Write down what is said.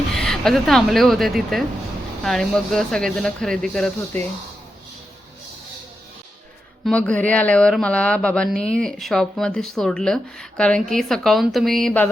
असं थांबले होते तिथे आणि मग सगळेजण खरेदी करत होते. मग घरी आल्यावर मला बाबांनी शॉपमध्ये सोडलं, कारण की सकाळून तुम्ही बाजार.